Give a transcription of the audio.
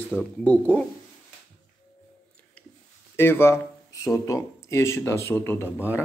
Buco e va sotto, esce da sotto da bara.